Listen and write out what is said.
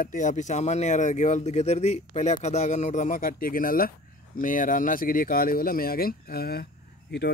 කට්ටිය අපි සාමාන්‍ය අර ගෙවල් ගෙදරදී පැලයක් හදා ගන්නකොට තමයි කට්ටිය ගෙනල්ලා මේ අර අන්නාසි ගෙඩිය කාලේ වල මෙයාගෙන් හිටව.